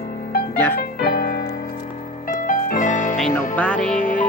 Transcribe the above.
Yeah. Ain't nobody.